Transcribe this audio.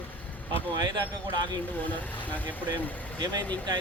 పాపం అయ్యేదాకా కూడా ఆగిండు ఓనర్. నాకు ఎప్పుడు ఏమైంది ఇంకా.